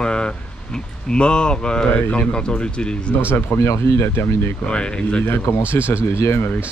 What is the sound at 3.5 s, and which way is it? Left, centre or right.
Speech, left.